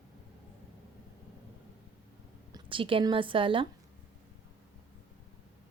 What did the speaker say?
Chicken masala.